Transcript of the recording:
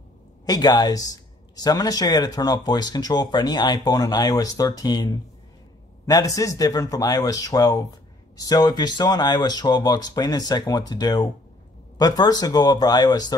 Hey guys, so I'm going to show you how to turn off voice control for any iPhone on iOS 13. Now this is different from iOS 12, so if you're still on iOS 12, I'll explain in a second what to do. But first I'll go over iOS